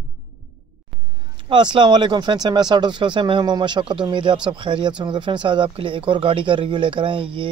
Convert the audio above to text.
अस्सलाम वालेकुम फ्रेंड्स, मैं ऑटो से मैं हूं मोहम्मद शौकत। उम्मीद है आप सब खैरियत से होंगे। तो फ्रेंड्स, आज आपके लिए एक और गाड़ी का रिव्यू लेकर आए हैं। ये।